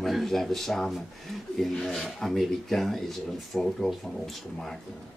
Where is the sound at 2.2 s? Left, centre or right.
Centre.